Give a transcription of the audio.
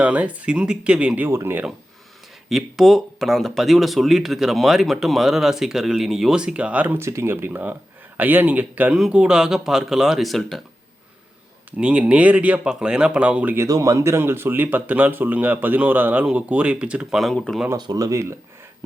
சிந்திக்க வேண்டிய ஒரு நேரம். இப்போ நான் அந்த பதிவில் சொல்லிட்டு இருக்கிற மாதிரி மட்டும் மகர ராசிக்காரர்கள் இனி யோசிக்க ஆரம்பிச்சிட்டிங்க அப்படின்னா ஐயா நீங்கள் கண்கூடாக பார்க்கலாம் ரிசல்ட்டை. நீங்கள் நேரடியாக பார்க்கலாம். ஏன்னா இப்போ நான் உங்களுக்கு ஏதோ மந்திரங்கள் சொல்லி 10 நாள் சொல்லுங்கள், 11வது நாள் உங்கள் கூரையை பிச்சுட்டு பணம் கொட்டுலாம் நான் சொல்லவே இல்லை.